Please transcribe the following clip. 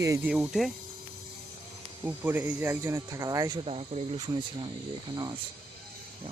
এই দিয়ে উঠে উপরে এই যে একজনের থাকা 250 টাকা করে, এগুলো শুনেছিলাম। এই যে এখানেও আছে।